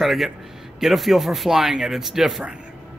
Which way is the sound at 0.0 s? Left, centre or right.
Centre.